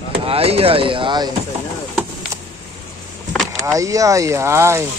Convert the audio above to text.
Ay, ay, ay. Ay, ay, ay.